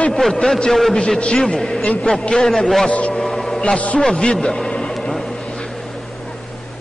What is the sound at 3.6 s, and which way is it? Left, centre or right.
A man's voice, left.